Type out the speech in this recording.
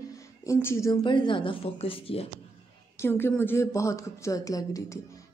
इन चीज़ों पर ज़्यादा फोकस किया क्योंकि मुझे बहुत खूबसूरत लग रही थी।